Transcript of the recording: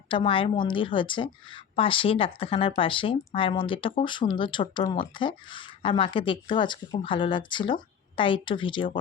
একটা মায়ের মন্দির হয়েছে পাশেই, ডাক্তারখানার পাশেই। মায়ের মন্দিরটা খুব সুন্দর ছোট্টর মধ্যে, আর মাকে দেখতেও আজকে খুব ভালো লাগছিল, তাই একটু ভিডিও।